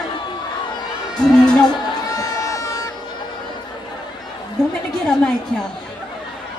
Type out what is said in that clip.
Give me now. Don't make me get a mic here.